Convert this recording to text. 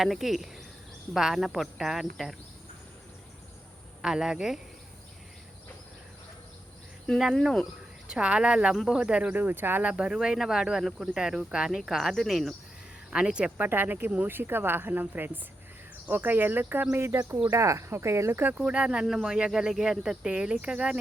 దానికి బాణ పొట్ట అంటారు. అలాగే నన్ను చాలా లంబోదరుడు, చాలా బరువైన వాడు అనుకుంటారు, కానీ కాదు నేను అని చెప్పటానికి మూషిక వాహనం ఫ్రెండ్స్. ఒక ఎలుక మీద కూడా, ఒక ఎలుక కూడా నన్ను మోయగలిగేంత తేలికగా.